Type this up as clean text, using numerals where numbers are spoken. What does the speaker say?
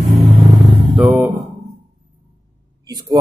तो इसको।